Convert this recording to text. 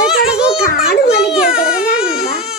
കിടക്കും, കാട് പോലെ കേറി കിടക്കും. ഞാൻ.